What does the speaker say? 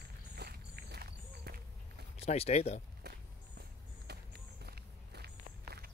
It's a nice day, though.